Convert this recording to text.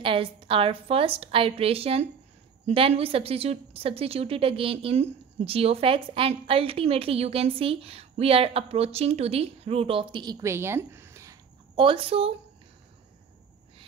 As our first iteration, then we substitute it again in g of x, and ultimately you can see we are approaching to the root of the equation. Also,